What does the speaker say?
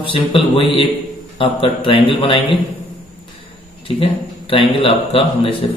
Simple वही एक आपका ट्रायंगल बनाएंगे, ठीक है। ट्रायंगल आपका हमने इसे